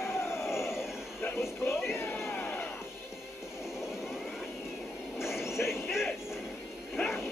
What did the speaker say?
That was close. Take this!